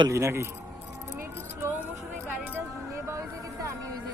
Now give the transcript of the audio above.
নাকি? তুমি একটু স্লো মোশনে গাড়িটা নেবা ওই জায়গাতে, আমি ওই।